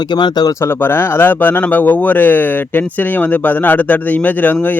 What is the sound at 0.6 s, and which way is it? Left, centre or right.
A man's voice, left.